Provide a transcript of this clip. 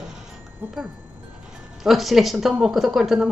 Opa! O silêncio é tão bom que eu tô cortando a